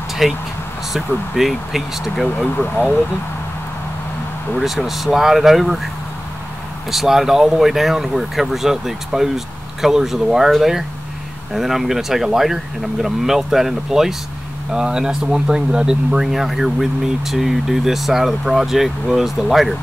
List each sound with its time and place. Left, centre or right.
0.2 s speech: centre
4.6 s speech: centre
6.9 s speech: centre